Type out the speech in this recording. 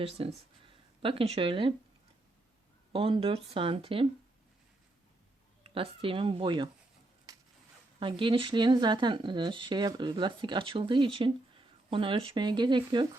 Bakın şöyle 14 santim lastiğimin boyu. Ha, genişliğini zaten lastik açıldığı için onu ölçmeye gerek yok.